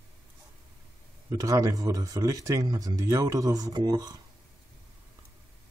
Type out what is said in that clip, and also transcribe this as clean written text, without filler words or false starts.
Bedrading voor de verlichting met een diode ervoor.